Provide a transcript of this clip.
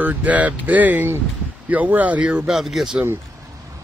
That bing. Yo, we're out here. We're about to get some.